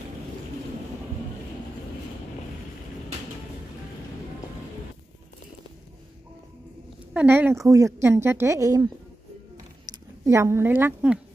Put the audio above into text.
Ở đây là khu vực dành cho trẻ em. Dòng để lắc.